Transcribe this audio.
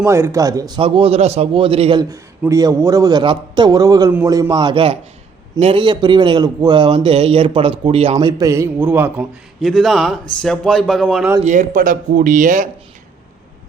இருக்காது. சகோதர சகோதரிகளுடைய உறவுகள், இரத்த உறவுகள் மூலியமாக நிறைய பிரிவினைகள் வந்து ஏற்படக்கூடிய அமைப்பை உருவாக்கும். இதுதான் செவ்வாய் பகவானால் ஏற்படக்கூடிய.